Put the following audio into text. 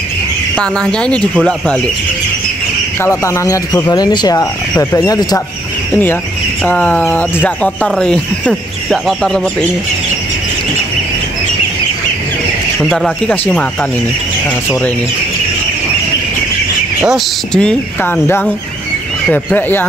Tanahnya ini dibolak-balik. Kalau tanahnya dibolak-balik ini saya bebeknya tidak ini ya, tidak kotor ini. Tidak kotor seperti ini. Bentar lagi kasih makan ini sore ini. Terus di kandang bebek yang